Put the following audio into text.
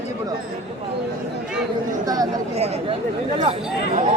ఇప్పుడు.